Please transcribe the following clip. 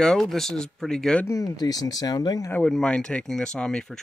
Go. This is pretty good and decent sounding. I wouldn't mind taking this on me for